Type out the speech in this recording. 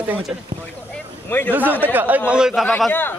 Giữ tất cả. Ê, mọi người vào.